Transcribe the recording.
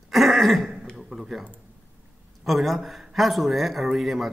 ဘယ်လိုဖြစ်အောင်ဟုတ်ပြီနော်။ Help ဆိုတဲ့ array ထဲမှာ။